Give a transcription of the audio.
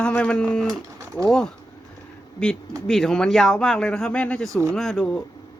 ทำไมมัน โอ้ บีดของมันยาวมากเลยนะครับ แม่น่าจะสูงนะดู